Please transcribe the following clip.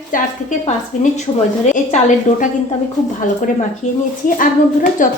4 থেকে 5 মিনিট সময় ধরে এই চালের ডোটা কিন্তু আমি খুব ভালো করে মাখিয়ে নিয়েছি। আর বন্ধুরা, যত